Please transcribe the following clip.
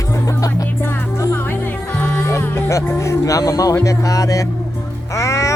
สวัสดีค่ะก็เหมาให้เลยค่ะ น้ำมาเมาให้แม่ค้าเนี่ย อ้า